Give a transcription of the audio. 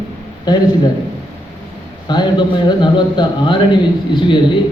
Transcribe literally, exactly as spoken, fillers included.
ತಯಾರಿಸಿದ್ದಾರೆ. ಸಾವಿರದ ಒಂಬೈನೂರ ನಲವತ್ತ ಆರನೇ ಇಸುವಿಯಲ್ಲಿ.